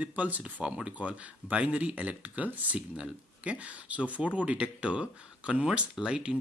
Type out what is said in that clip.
Pulsed form, what you call binary electrical signal. Okay, so photodetector converts light